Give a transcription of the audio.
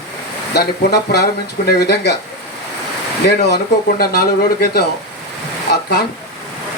దాన్ని పునః ప్రారంభించుకునే విధంగా నేను అనుకోకుండా 4 రోజుల క్రితం ఆ.